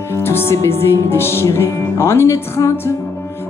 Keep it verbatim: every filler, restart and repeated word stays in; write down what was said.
Tous ces baisers déchirés en une étreinte.